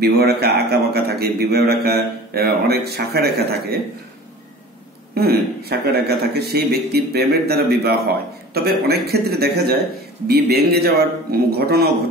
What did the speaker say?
বিবাহ রেখা আঁকা বাঁকা থাকে, বিবাহ রেখা অনেক শাখা রেখা থাকে, শাখা রেখা থাকে, সেই ব্যক্তির প্রেমের দ্বারা বিবাহ হয়। তবে অনেক ক্ষেত্রে দেখা যায় বিয়ে ভেঙে যাওয়ার ঘটনাও।